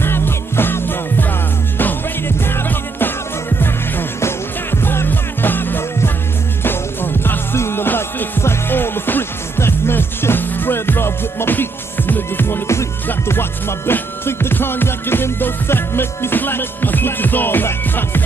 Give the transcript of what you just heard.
I seen the light, excite all the freaks. Stack man chips, spread love with my peeps. Niggas wanna creep, got to watch my back. Think the cognac and endo sack make me slack. I switch is all that.